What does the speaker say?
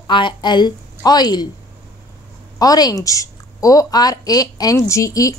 I L, oil. Orange, O R A N G E.